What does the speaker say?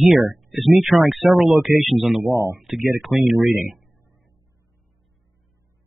Here is me trying several locations on the wall to get a clean reading.